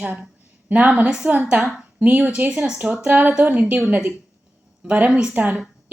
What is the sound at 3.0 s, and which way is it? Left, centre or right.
A woman's voice, right.